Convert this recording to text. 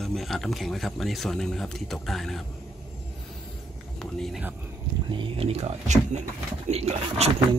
ไม่อัดน้ำแข็งไว้ครับอันนี้ส่วนหนึ่งนะครับที่ตกได้นะครับ ตัวนี้นะครับนี่อันนี้ก็ชุดหนึ่งนี่ก็ชุดหนึ่ง